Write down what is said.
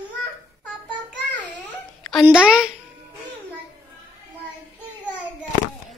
पापा कहाँ है? अंदर है।